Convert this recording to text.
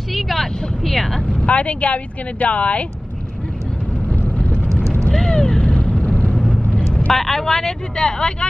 She got tilapia. I think Gabby's gonna die. I wanted to, like,